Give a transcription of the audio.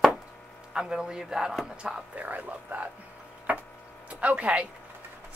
I'm going to leave that on the top there. I love that. Okay.